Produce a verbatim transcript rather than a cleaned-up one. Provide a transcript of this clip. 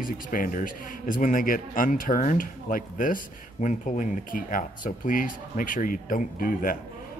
Expanders is when they get unturned like this when pulling the key out. So please make sure you don't do that.